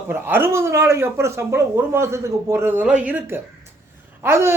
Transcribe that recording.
அப்புறம் 60 நாளைக்கு அப்புறம் சம்பளம் ஒரு மாதத்துக்கு போடுறதெல்லாம் இருக்குது. அது.